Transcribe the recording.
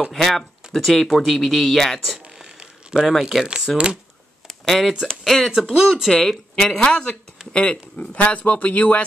Don't have the tape or DVD yet, but I might get it soon. And it's a blue tape, and it has both a U.S.